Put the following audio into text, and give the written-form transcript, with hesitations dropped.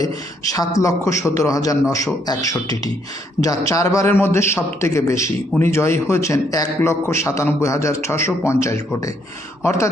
7,17,961টি, যা চারবারের মধ্যে সবথেকে বেশি। উনি জয়ী হয়েছেন 1,97,650 ভোটে। অর্থাৎ।